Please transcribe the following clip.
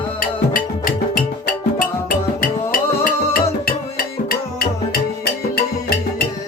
আমার মন তুই করিলি।